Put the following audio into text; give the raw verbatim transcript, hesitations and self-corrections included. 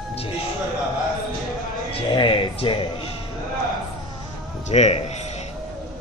जय जय जय।